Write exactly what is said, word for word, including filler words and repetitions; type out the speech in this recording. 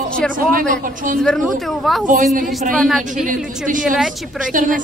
Чергове звернути увагу суспільства на дві ключові речі, про які ми